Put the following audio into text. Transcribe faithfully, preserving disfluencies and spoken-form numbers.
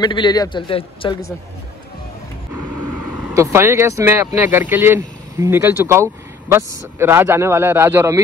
Helmet भी ले लिया, अब चलते हैं। चल किशन। तो फाइनल गैस मैं अपने घर के लिए निकल चुका हूँ, बस राज आने वाला है, राज और अमित।